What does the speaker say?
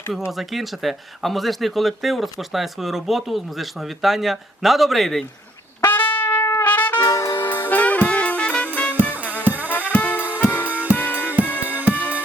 Його закінчити. А музичний колектив розпочинає свою роботу з музичного вітання на добрий день!